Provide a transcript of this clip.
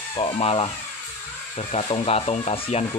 Kok malah berkatung-katung, kasihan.